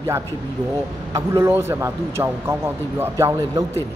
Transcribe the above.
ပြဖြစ်ပြီးတော့ အခုလောလောဆယ်မှာ သူ့အကြောင်းကိုကောင်းကောင်းသိပြီးတော့ အပြောင်းလဲလုပ်တင်။